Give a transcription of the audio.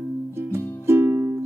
(no speech)